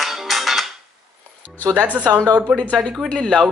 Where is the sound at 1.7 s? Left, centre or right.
Right.